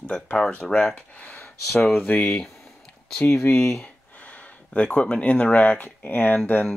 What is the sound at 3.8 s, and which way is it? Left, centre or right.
Speech, left.